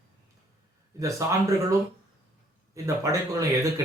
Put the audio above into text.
இந்த சான்றுகளும் இந்த படைப்புகளும் எதுக்கு?